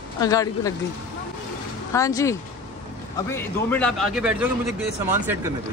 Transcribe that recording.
गाड़ी पे लग गई। हाँ जी। अभी 2 मिनट आप आगे बैठ जाओगे, मुझे सामान सेट करने दो।